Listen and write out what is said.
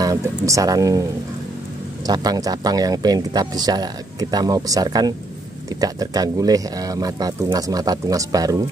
Untuk besaran cabang-cabang yang pengen kita mau besarkan tidak terganggu oleh mata tunas baru.